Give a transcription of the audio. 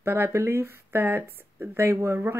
But I believe that they were right.